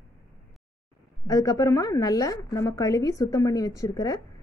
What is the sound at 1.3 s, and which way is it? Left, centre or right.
A woman's voice, centre.